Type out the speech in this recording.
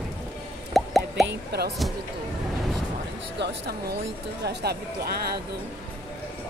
É bem próximo de tudo. A gente gosta muito, já está habituado.